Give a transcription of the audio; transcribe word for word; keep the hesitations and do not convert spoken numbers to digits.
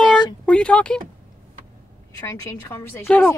Were you talking? Trying to change the conversation. No, no.